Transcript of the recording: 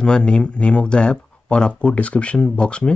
Name of the app, और आपको description box में।